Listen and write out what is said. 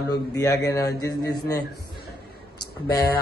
लोग दिया करना जिस जिसने मैं।